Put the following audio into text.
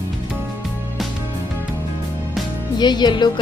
ये येलो।